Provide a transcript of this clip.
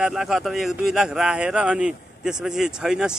लाख अथवा 1-2 लाख राखेर अनि त्यसपछि छैन।